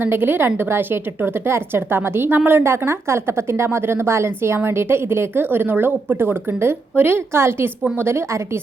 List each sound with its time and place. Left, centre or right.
0.0 s a woman's voice: right